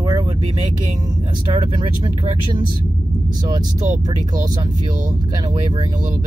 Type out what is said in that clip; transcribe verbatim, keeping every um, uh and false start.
Where it would be making startup enrichment corrections. So it's still pretty close on fuel, kind of wavering a little bit.